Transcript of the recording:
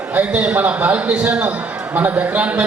అయితే మన బాలకిషన్ మన జక్రాన్పల్లి.